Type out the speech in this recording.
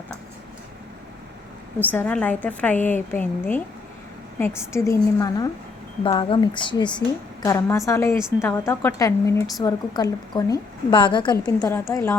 చూసారా, అలా అయితే ఫ్రై అయిపోయింది. నెక్స్ట్ దీన్ని మనం బాగా మిక్స్ చేసి గరం మసాలా వేసిన తర్వాత ఒక 10 మినిట్స్ వరకు కలుపుకొని బాగా కలిపిన తర్వాత ఇలా.